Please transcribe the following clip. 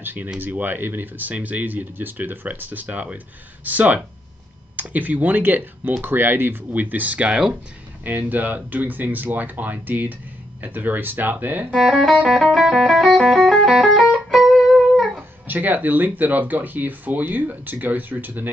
Actually an easy way, even if it seems easier to just do the frets to start with. So if you want to get more creative with this scale and doing things like I did at the very start there, check out the link that I've got here for you to go through to the next.